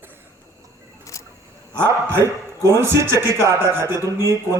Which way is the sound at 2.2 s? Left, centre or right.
Right.